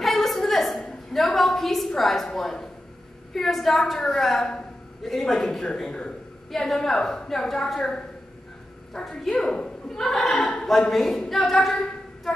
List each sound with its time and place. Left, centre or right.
0.0 s a sound: centre
3.3 s a woman's voice: centre
9.0 s a woman's voice: centre
9.8 s a woman's voice: centre